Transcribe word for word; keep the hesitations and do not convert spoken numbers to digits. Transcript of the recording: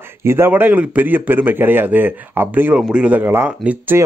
இதை விட எங்களுக்கு பெரிய பெருமை கிடையாது அப்படிங்கிற ஒரு முடிவில் தான் இருக்கலாம். நிச்சயம்.